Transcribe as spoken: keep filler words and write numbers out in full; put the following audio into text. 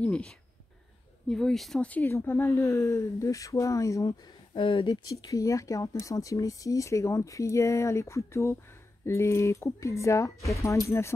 Niveau ustensiles, ils ont pas mal de, de choix, hein. Ils ont euh, des petites cuillères, quarante-neuf centimes les six, les grandes cuillères, les couteaux, les coupes pizza, quatre-vingt-dix-neuf.